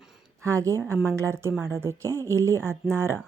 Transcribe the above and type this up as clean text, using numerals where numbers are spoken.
ಹಾಗೆ ಮಂಗಳಾರತಿ ಮಾಡೋದಕ್ಕೆ ಇಲ್ಲಿ 16.